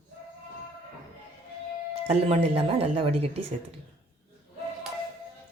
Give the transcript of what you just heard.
கல் மண் இல்லாமல் நல்லா வடிகட்டி சேர்த்துட்டு.